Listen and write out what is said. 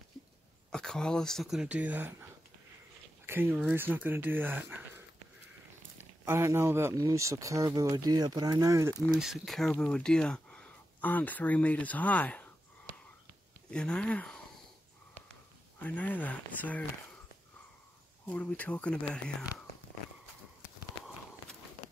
A koala's not going to do that. A kangaroo's not going to do that. I don't know about moose or caribou or deer, but I know that moose and caribou or deer aren't 3 meters high. You know? I know that, so what are we talking about here?